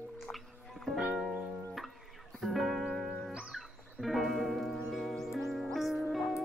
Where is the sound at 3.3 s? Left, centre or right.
Centre.